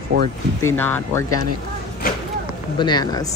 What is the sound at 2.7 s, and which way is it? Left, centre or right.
Speech, centre.